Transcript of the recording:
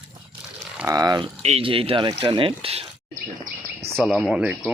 আর এই যে এটা আর একটা নেট। আসসালামু আলাইকুম।